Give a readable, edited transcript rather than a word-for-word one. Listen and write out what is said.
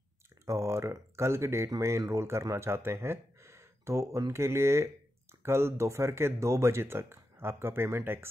और कल के डेट में इनरोल करना चाहते हैं तो उनके लिए कल दोपहर के 2 बजे तक आपका पेमेंट।